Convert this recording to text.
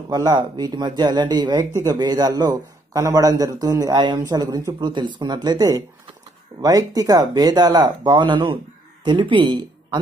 వల్ల వీటి మధ్య ఎలాంటి వైయక్తిక భేదాల్లో కనబడడం జరుగుతుంది. ఆ అంశాల గురించి ఇప్పుడు తెలుసుకున్నట్లయితే వైయక్తిక భేదాల భావనను తెలిపి.